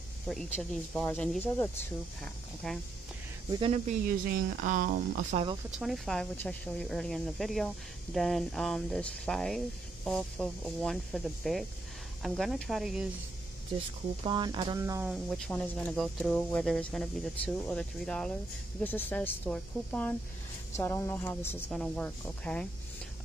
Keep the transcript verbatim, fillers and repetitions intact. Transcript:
For each of these bars, and these are the two pack, okay? We're gonna be using um, a five off of twenty-five, which I showed you earlier in the video. Then um, there's five off of one for the big. I'm gonna try to use this coupon. I don't know which one is gonna go through, whether it's gonna be the two or the three dollars, because it says store coupon, so I don't know how this is gonna work, okay?